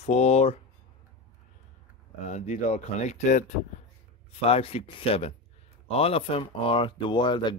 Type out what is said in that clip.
4, and these are connected, 5, 6, 7. All of them are the wire that